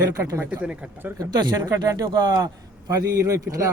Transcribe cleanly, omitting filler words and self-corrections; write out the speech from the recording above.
చెరకట్ట. మట్టితోనే కట్ట. పెద్ద చెరకట్ట అంటే ఒక 10-20 ఫీట్ల.